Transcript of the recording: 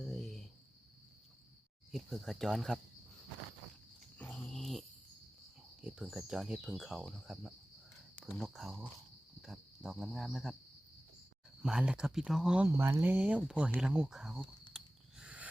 ย เห็ดเผิงขจรครับ นี่ เห็ดเผิงขจรเห็ดเผิงเขาเนาะครับเนาะ เผิงนกเขาครับดอกงามๆนะครับ มาแล้วครับพี่น้องมาแล้วพ่อเห็ดละงูเขา